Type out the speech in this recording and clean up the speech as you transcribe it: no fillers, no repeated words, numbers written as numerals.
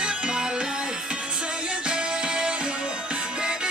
My life, saying, "Ayo, baby."